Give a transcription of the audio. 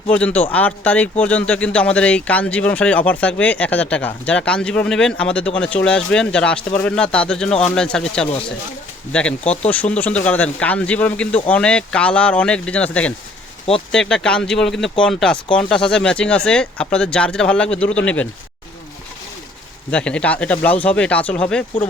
পর্যন্ত, 8 তারিখ পর্যন্ত কিন্তু আমাদের এই কাঞ্চিপুরম শাড়ির অফার থাকবে 1000 টাকা। যারা কাঞ্চিপুরম নেবেন আমাদের দোকানে চলে আসবেন, যারা আসতে পারবেন না তাদের জন্য অনলাইন সার্ভিস চালু আছে। দেখেন কত সুন্দর সুন্দর কালার, দেখেন কাঞ্চিপুরম কিন্তু অনেক কালার, অনেক ডিজাইন আছে। দেখেন প্রত্যেকটা কাঞ্চিপুরম কিন্তু কন্ট্রাস্ট কন্ট্রাস্ট আছে, ম্যাচিং আছে। আপনাদের যার যেটা ভালো লাগবে দ্রুত নেবেন। দেখেন এটা ব্লাউজ হবে, এটা আঁচল হবে, পুরো।